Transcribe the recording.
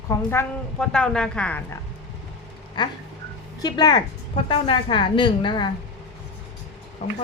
ของทั้งพ่อเต้านาคาน่ะ อ่ะ คลิปแรกพ่อเต้านาคาหนึ่งนะคะ ของพ่อ